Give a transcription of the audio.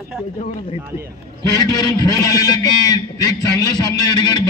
कोविडवरून phone आलेला की एक चांगला सामना या ठिकाणी.